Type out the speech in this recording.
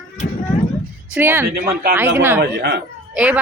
श्रेयान, त्यांनी म्हण कांदा ऐक ना. भाजी हा. ए.